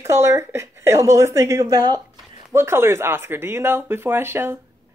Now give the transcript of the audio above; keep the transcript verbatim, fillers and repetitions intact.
Color Elmo is thinking about. What color is Oscar? Do you know before I show?